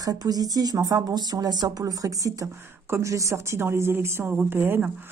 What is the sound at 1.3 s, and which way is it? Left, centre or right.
Speech, right.